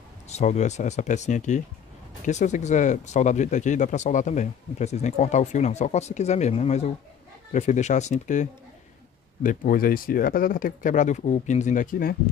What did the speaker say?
Soldo essa pecinha aqui. Porque se você quiser soldar do jeito aqui, dá pra soldar também. Não precisa nem cortar o fio não. Só corta se quiser mesmo, né? Mas eu prefiro deixar assim porque depois aí, se, apesar de eu ter quebrado o pinozinho daqui, né?